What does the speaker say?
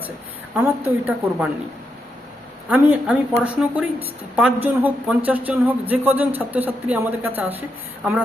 আমার তো এটা করবার নেই। আমি পড়াশুনো করি, 5 জন হোক 50 জন হোক, যে কজন ছাত্রছাত্রী আমাদের কাছে আসে আমরা।